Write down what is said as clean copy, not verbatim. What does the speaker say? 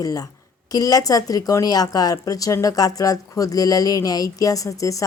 किल्ल्याचा त्रिकोणी आकार, प्रचंड कातळात खोदलेल्या लेण्या इतिहासाचे.